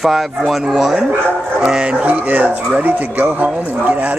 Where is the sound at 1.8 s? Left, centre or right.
Right.